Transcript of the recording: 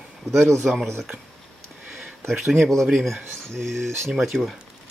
Ударил заморозок. Так что не было времени снимать его.